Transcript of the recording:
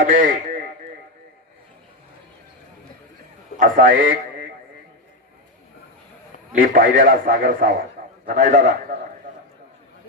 असा एक मी पाहिलेला सागर सावंत. धनाई दादा.